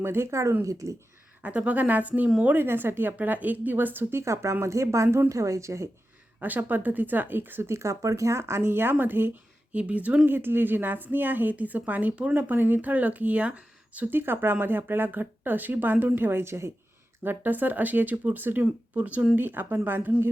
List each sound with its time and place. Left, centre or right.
0.0 s speech: right
1.4 s a woman's voice: centre
4.2 s speech: right
6.4 s speech: right
9.7 s a woman's voice: centre
10.2 s a woman's voice: right
17.2 s a woman's voice: right